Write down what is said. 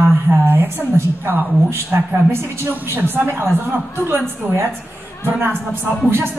Jak jsem říkala už, tak my si většinou píšeme sami, ale zrovna tuhle věc pro nás napsal úžasný.